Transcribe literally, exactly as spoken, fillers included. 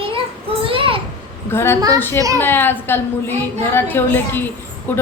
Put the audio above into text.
घरात पण शेप नाही आजकाल. मुली घरात ठेवले की कुठं.